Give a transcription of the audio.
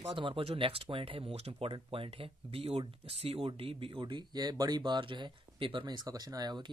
बाद हमारे पास जो नेक्स्ट पॉइंट है, most important point है, COD BOD। ये बड़ी बार जो है पेपर में इसका क्वेश्चन आया हुआ कि।